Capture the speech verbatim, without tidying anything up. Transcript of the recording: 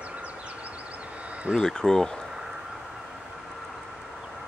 Really cool.